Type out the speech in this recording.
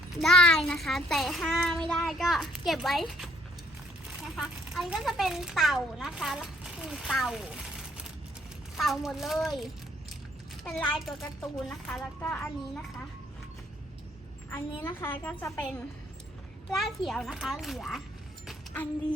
ได้นะคะ แต่ถ้าไม่ได้ก็เก็บไว้ นะคะ อันนี้ก็จะเป็นเต่านะคะนี่เต่า เต่าหมดเลย เป็นลายตัวการ์ตูนนะคะ แล้วก็อันนี้นะคะ อันนี้นะคะก็จะเป็น ล่าเขียวนะคะ เหลือ อันเดี